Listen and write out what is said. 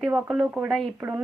ఒక్కరు కూడా ఇప్పుడున్న.